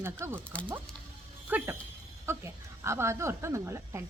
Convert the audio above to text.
നിങ്ങൾക്ക് വിൽക്കുമ്പോൾ കിട്ടും. ഓക്കെ, അപ്പോൾ അതോർത്ത് നിങ്ങൾ ടെൻഷൻ.